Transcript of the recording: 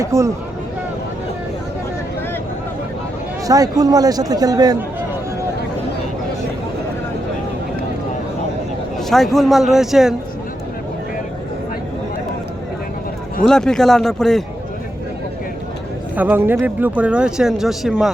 সাইকুল মালের সাথে খেলবেন। সাইকুল মাল রয়েছেন গোলাপি কালার পরে এবং নেভি ব্লু পরে রয়েছেন জসিম মাল।